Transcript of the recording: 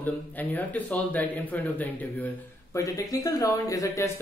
And you have to solve that in front of the interviewer. But the technical round is a test.